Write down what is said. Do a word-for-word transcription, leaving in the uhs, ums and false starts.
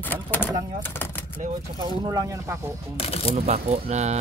One fourth lang yun. Plywood, saka uno lang yan pako. Uno. Uno pako na.